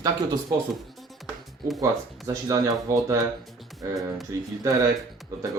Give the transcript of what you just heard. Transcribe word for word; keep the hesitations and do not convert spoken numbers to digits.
W taki oto sposób układ zasilania w wodę, yy, czyli filterek, do tego.